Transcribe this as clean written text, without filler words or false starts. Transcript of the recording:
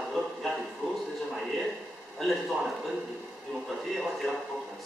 يعطي الفلوس للجمعيات التي تعنى بالديمقراطية واحترام حقوق الإنسان.